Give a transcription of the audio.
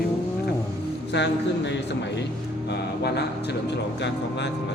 นะครับสร้างขึ้นในสมัยวาระเฉลิมฉลองการครองราชย์ของ